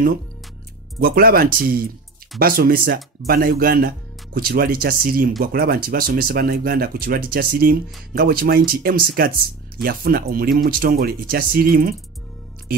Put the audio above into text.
Gwakulaba nti basomesa Bannayuganda ku kirwadde kya siriimu, gwakulaba nti basomesa Bannayuganda ku kirwadde kya siriimu. Nga bwe kimanyi nti MC Kats yafuna omulimu mu kitongole ekya siriimu.